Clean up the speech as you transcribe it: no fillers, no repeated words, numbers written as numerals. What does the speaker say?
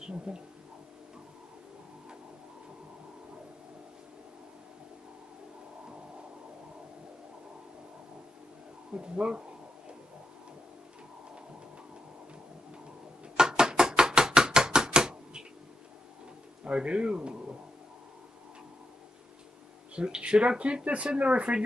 Something. What the fuck? I do. So should I keep this in the refrigerator?